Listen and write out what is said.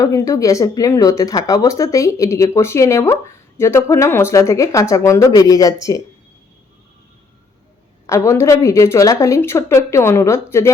কিন্তু গ্যাসের ফ্লেম লোতে থাকা অবস্থাতেই এটিকে কষিয়ে নেব, যতক্ষণ না মশলা থেকে কাঁচা গন্ধ বেরিয়ে যাচ্ছে। আর বন্ধুরা, ভিডিও চলাকালীন ছোট্ট একটি অনুরোধ, যদি